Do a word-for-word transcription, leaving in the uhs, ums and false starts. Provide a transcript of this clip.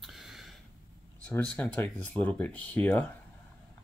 So we're just gonna take this little bit here.